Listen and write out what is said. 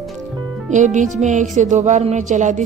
ये बीच में 1 से 2 बार हमने चला दी।